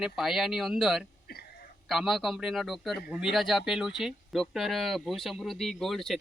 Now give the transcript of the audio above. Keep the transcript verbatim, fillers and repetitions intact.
અને પાયાની અંદર કામા કંપનીના ડૉક્ટર ભૂમિરાજ આપેલું છે, ડૉક્ટર ભૂસમૃદ્ધિ ગોલ્ડ છે.